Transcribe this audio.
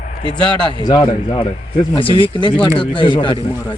ती जाड आहे. जाड आहे, जाड आहे, तेच म्हणतो. अशी विकनेस वाटत नाही काडी Weakness वाटत नाही. मोहराची.